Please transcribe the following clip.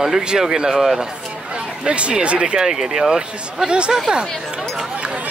Luxie ook in de geworden. Luxie, je ziet er kijken, die oogjes. Wat is dat nou?